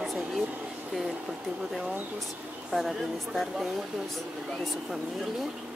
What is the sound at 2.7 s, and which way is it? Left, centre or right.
Speech, centre.